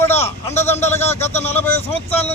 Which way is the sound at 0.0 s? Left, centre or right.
Centre.